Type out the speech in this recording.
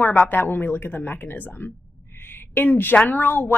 More about that when we look at the mechanism. In general, what